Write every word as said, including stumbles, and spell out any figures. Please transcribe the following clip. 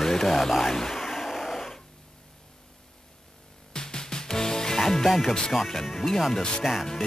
Airline. At Bank of Scotland, we understand.